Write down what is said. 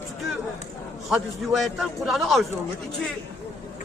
Çünkü hadis rivayetler Kur'an'a arz olunur. İki,